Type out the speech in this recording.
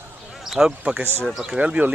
Algo para que vea el violín.